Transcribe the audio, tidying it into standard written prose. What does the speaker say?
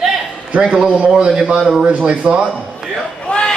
Drink a little more than you might have originally thought.